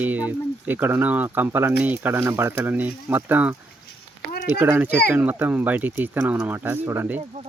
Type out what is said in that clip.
ఇక్కడున్న కంపలన్నీ, ఇక్కడ ఉన్న బడతలన్నీ మొత్తం, ఇక్కడ ఉన్న చెట్లను మొత్తం బయటికి తీస్తున్నాం అన్నమాట. చూడండి.